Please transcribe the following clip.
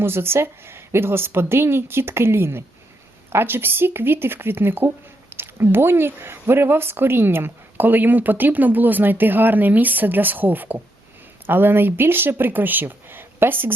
За це від господині тітки Ліни. Адже всі квіти в квітнику Бонні виривав з корінням, коли йому потрібно було знайти гарне місце для сховку. Але найбільше прикрощів песик.